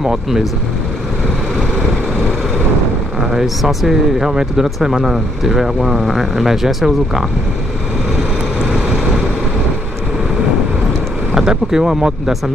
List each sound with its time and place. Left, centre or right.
0.0 s speech: centre
3.4 s speech: centre
8.5 s vehicle: centre
10.9 s speech: centre